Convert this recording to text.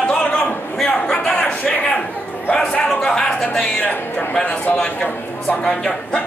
Dolgom, mi a kötelességem? Felszállok a ház tetejére, csak be ne szaladjak, szakadjak.